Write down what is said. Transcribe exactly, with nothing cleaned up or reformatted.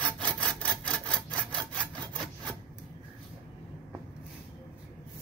(no speech)